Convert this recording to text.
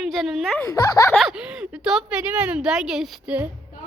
Canımdan. Top benim önümden geçti.